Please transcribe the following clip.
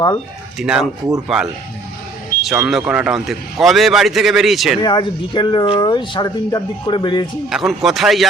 পাল। তৃণাঙ্কুর পাল, Chandrakona town থেকে। কবে বাড়ি থেকে বেরিয়েছেন? আমি আজ বিকেল ওই 3:30টার দিক করে বেরিয়েছি। এখন কোথায়?